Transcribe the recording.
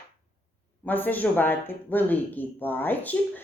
Масажувати великий пальчик.